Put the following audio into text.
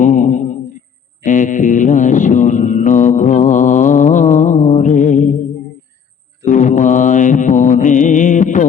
একলা শূন্য ঘরে তোমায় মনে।